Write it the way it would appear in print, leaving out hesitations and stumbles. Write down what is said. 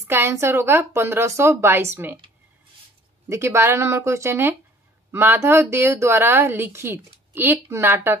इसका आंसर होगा 1522 में। देखिए 12 नंबर क्वेश्चन है, माधवदेव द्वारा लिखित एक नाटक